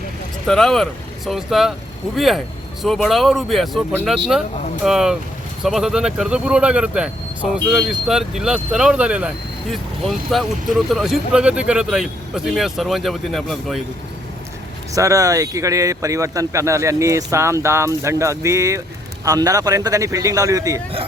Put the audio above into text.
स्तरावर संस्था उभी आहे, स्वबळावर उभी आहे, स्वफंडातनं सभासदांना कर्जपुरवठा करत आहे. संस्थेचा विस्तार जिल्हा स्तरावर झालेला आहे. ही संस्था उत्तरोत्तर अशीच प्रगती करत राहील, अशी मी या सर्वांच्या वतीने आपणास ग्वाही देतो. सर, एकीकडे परिवर्तन पॅनल यांनी साम दाम दंड अगदी आमदारापर्यंत त्यांनी फिल्डिंग लावली होती.